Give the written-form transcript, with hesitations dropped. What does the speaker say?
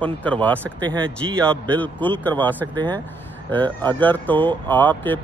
करवा सकते हैं? जी आप बिल्कुल करवा सकते हैं। अगर तो आपके।